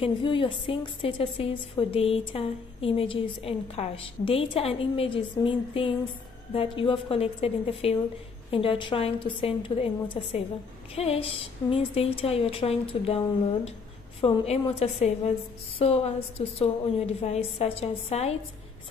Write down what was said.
Can view your sync statuses for data, images, and cache. Data and images mean things that you have collected in the field and are trying to send to the Emota server. Cache means data you are trying to download from Emota servers so as to store on your device, such as sites,